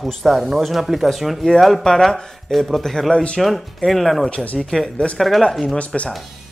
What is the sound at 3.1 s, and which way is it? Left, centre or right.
Speech, left.